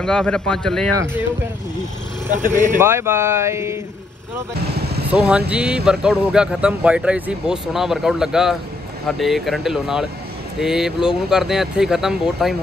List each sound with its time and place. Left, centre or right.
0.0 s a man's voice: centre
0.9 s speech: centre
2.3 s speech: right
2.8 s speech: centre
4.6 s vehicle: right
5.0 s a man's voice: centre